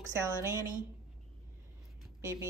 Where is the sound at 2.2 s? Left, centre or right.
Centre.